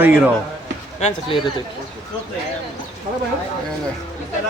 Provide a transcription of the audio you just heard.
Hero. Yan, sa clear dito.